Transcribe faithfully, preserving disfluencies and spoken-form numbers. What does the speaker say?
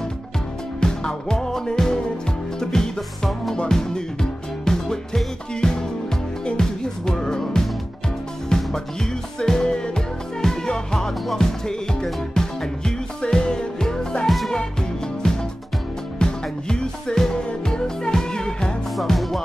I wanted to be the someone new who would take you into his world. But you said your heart was taken, and you said that you were pleased, and you said you had someone.